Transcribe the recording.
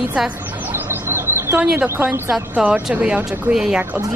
To nie do końca to, czego ja oczekuję, jak odwiedzam.